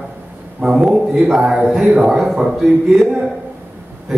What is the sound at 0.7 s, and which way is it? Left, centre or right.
A man's voice, centre.